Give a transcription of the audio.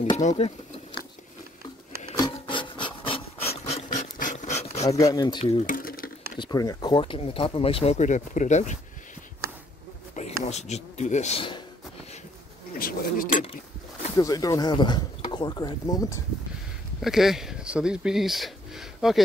Smoker. I've gotten into just putting a cork in the top of my smoker to put it out. But you can also just do this, which is what I just did because I don't have a corker at the moment. Okay, so these bees, okay,